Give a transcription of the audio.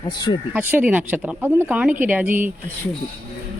അശ്വതി. അശ്വതി നക്ഷത്രം. അതൊന്ന് കാണിക്ക് രാജി. അശ്വതി.